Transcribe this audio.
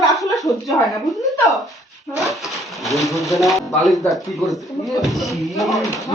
আসলে সহ্য হয় না, বুঝলি তো? হ্যাঁ? ঘুম শুনছে না, বালিশ দেখ কি করেছে।